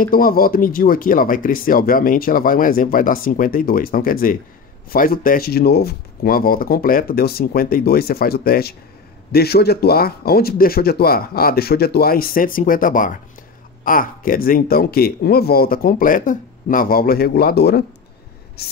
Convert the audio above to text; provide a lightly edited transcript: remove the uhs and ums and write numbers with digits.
Então a volta mediu aqui, ela vai crescer, obviamente, ela vai, um exemplo, vai dar 52. Então quer dizer, faz o teste de novo, com uma volta completa, deu 52, você faz o teste. Deixou de atuar, aonde deixou de atuar? Ah, deixou de atuar em 150 bar. Ah, quer dizer então que uma volta completa na válvula reguladora,